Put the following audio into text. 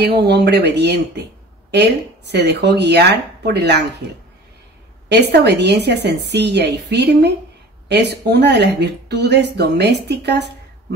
Un hombre obediente. Él se dejó guiar por el ángel. Esta obediencia sencilla y firme es una de las virtudes domésticas.